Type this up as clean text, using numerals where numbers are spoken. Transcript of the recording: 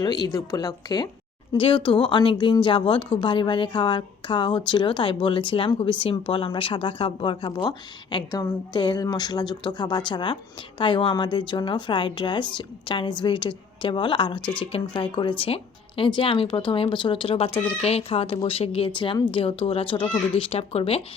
ঈদ উপলক্ষে। যেহেতু অনেক দিন যাবৎ খুব ভারী ভারী খাওয়া খাওয়া হচ্ছিল, তাই বলেছিলাম খুবই সিম্পল আমরা সাদা খাবার খাবো, একদম তেল মশলাযুক্ত খাবার ছাড়া। তাই ও আমাদের জন্য fried rice, Chinese vegetable আর হচ্ছে চিকেন ফ্রাই করেছে। এই যে আমি প্রথমে ছোটো ছোটো বাচ্চাদেরকে খাওয়াতে বসে গিয়েছিলাম, যেহেতু ওরা ছোটো খুবই ডিস্টার্ব করবে।